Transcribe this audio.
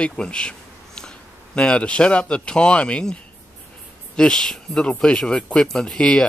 Sequence. Now to set up the timing, this little piece of equipment here.